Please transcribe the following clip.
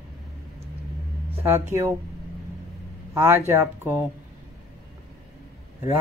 साथियों, आज आपको।